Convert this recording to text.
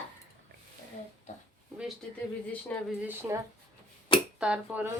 বৃষ্টিতে ভিজিস না ভিজিস না, তারপরেও।